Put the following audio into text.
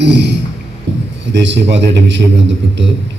ദേശീയപാതയുടെ വിഷയവുമായി ബന്ധപ്പെട്ട്.